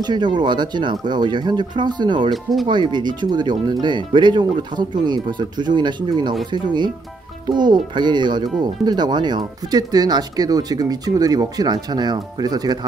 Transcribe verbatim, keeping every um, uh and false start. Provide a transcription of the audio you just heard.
현실적으로 와닿지는 않고요. 이제 현재 프랑스는 원래 코호가에 비해 이 친구들이 없는데 외래종으로 다섯 종이 벌써 두 종이나 신종이 나오고 세 종이 또 발견이 돼가지고 힘들다고 하네요. 어쨌든 아쉽게도 지금 이 친구들이 먹질 않잖아요. 그래서 제가 다